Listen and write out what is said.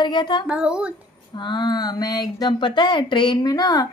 गया था? बहुत। हाँ, मैं एकदम, पता है ट्रेन में ना।